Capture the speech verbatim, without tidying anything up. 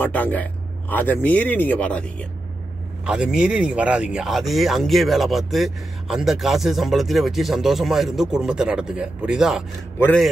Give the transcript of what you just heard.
மாட்டாங்க. அதை மீறி நீங்கள் வராதீங்க, அதை மீறி நீங்கள் வராதீங்க. அதே அங்கேயே வேலை பார்த்து அந்த காசு சம்பளத்திலே வச்சு சந்தோஷமாக இருந்து குடும்பத்தை நடத்துங்க. புரியுதா? ஒரே.